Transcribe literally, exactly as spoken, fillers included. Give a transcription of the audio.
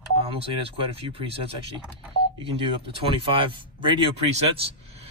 Um, looks like it has quite a few presets. Actually, you can do up to twenty-five radio presets.